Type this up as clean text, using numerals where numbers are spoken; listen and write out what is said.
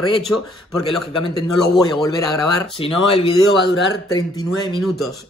Rehecho, porque lógicamente no lo voy a volver a grabar, si no el video va a durar 39 minutos.